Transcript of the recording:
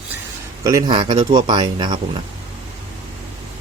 ก็เล่นหากันทั่วไปนะครับผมนะ